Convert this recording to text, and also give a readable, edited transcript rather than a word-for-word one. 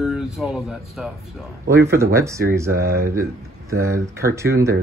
All of that stuff. So. Well, even for the web series, the cartoon there,